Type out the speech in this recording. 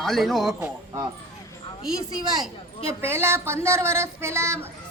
હાલી નો હકો. હા. એ સિવાય કે પહેલા 15 વર્ષ પહેલા.